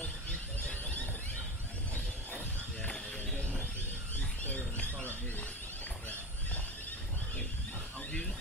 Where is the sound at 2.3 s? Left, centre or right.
Left.